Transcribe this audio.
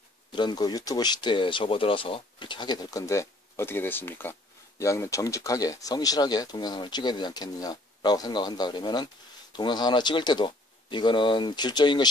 이런 그 유튜브 시대에 접어들어서 그렇게 하게 될 건데 어떻게 됐습니까? 이왕이면 정직하게 성실하게 동영상을 찍어야 되지 않겠느냐라고 생각한다 그러면은 동영상 하나 찍을 때도 이거는 기술적인 것이.